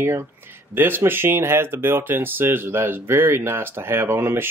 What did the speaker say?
Here. This machine has the built-in scissor. That is very nice to have on a machine.